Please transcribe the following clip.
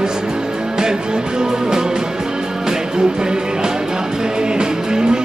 El futuro recupera la fe en ti.